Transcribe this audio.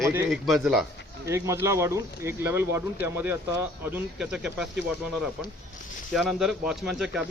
एक मजला. एक मजला वाढवून, एक लेवल वाढवून त्यामध्ये आता अजून त्याच्या कॅपॅसिटी वाढवणार आपण. त्यानंतर वॉचमॅनच्या कॅबिन.